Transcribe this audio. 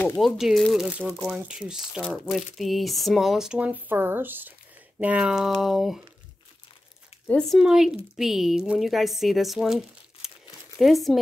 What we'll do is we're going to start with the smallest one first. Now, this might be, when you guys see this one, this may